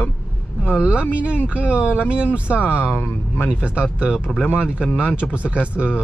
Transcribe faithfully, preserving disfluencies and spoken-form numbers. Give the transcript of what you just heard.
La mine încă, la mine nu s-a manifestat problema, adică n-a început să crească.